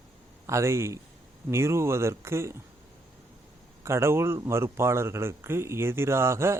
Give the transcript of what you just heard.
அதை நிறுவுவதற்கு கடவுள் மறுப்பாளர்களுக்கு எதிராக.